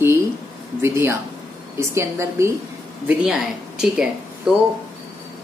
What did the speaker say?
की विधियां, इसके अंदर भी विधियां हैं, ठीक है। तो।